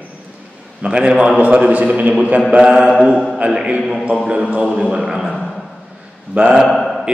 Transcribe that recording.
Makanya Imam Al-Bukhari di sini menyebutkan babu al-ilmu qabla al-qawli wal amal. Bab.